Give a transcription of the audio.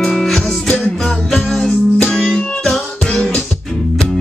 I spent my last $3.